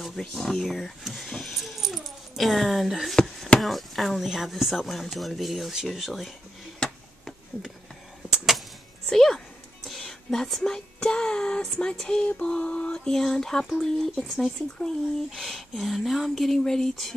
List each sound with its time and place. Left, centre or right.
0.0 s speech: centre
8.5 s a sound: centre
9.8 s whispering: centre
11.0 s child singing: centre
12.4 s mantra: left
13.2 s speech: centre